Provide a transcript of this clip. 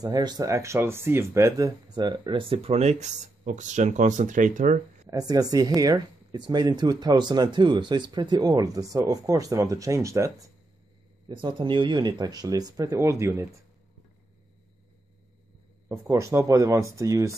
So here's the actual sieve bed. It's a Recipronex oxygen concentrator. As you can see here, it's made in 2002, so it's pretty old. So of course they want to change that. It's not a new unit actually, it's a pretty old unit. Of course, nobody wants to use